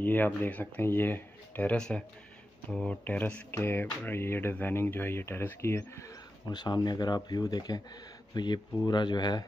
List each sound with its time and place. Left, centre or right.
0.0 s speech: left
1.8 s speech: centre
3.5 s speech: left
6.5 s speech: left
7.2 s speech: left
8.3 s speech: left